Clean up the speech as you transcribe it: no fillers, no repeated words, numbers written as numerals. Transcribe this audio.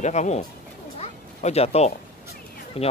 Ada kamu? Oh, jatuh. Punya.